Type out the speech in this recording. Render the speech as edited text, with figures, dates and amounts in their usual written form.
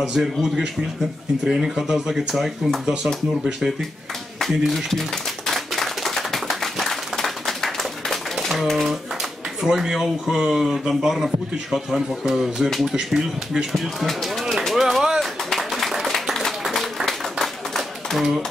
Hat sehr gut gespielt, ne? Im Training hat das da gezeigt und das hat nur bestätigt in diesem Spiel. Freue mich auch, dann Barna Putic hat einfach ein sehr gutes Spiel gespielt. Ne?